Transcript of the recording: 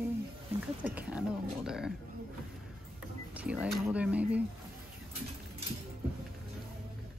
I think that's a candle holder. Tea light holder, maybe.